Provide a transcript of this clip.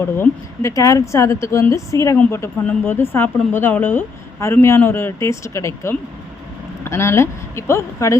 போடுவோம். இந்த கேரட் சாதத்துக்கு வந்து சீரகம் போட்டு பண்ணும்போது சாப்பிடும்போது அவ்வளோ அருமையான ஒரு டேஸ்ட் கிடைக்கும். அதனால் இப்போது கடுகு.